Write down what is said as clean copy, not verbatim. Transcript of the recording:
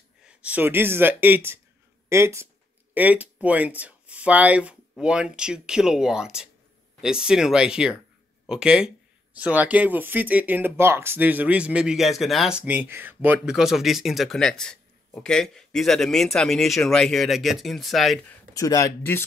So this is a 8.512 kilowatt. It's sitting right here. Okay, so I can't even fit it in the box. There's a reason, maybe you guys can ask me, but because of this interconnect. Okay, these are the main termination right here that gets inside to that.